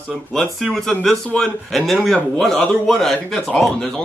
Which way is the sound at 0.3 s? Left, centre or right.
Centre.